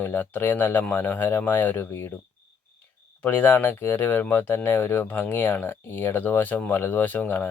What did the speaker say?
അത്രയും നല്ല മനോഹരമായ ഒരു വീടും. അപ്പോൾ ഇതാണ് കയറി വരുമ്പോൾ തന്നെ ഒരു ഭംഗിയാണ് ഈ ഇടതുവശവും വലതുവശവും കാണാൻ.